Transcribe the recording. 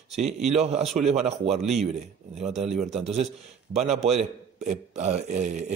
¿Sí? Y los azules van a jugar libre, van a tener libertad. Entonces van a poder